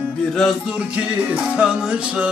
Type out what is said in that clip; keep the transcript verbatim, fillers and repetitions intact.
Biraz dur ki tanışalım.